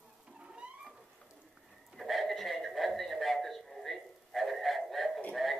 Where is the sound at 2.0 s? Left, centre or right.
Centre.